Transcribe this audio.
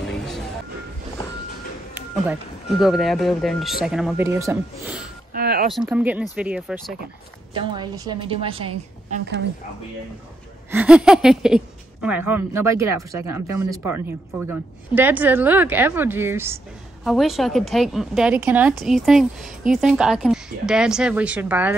Okay, you go over there. I'll be over there in just a second. I'm gonna video something. All right, Austin, come get in this video for a second. Don't worry, just let me do my thing. I'm coming. I'll be in. All right, hold on. Nobody get out for a second. I'm filming this part in here before we go in. Dad said, look, apple juice. I wish I could take... Daddy, can I... You think I can... Yeah. Dad said we should buy